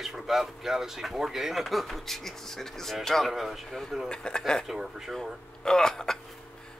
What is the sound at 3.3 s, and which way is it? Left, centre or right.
Speech, centre.